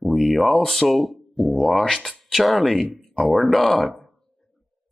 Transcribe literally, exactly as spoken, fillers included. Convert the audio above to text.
We also washed Charlie, our dog.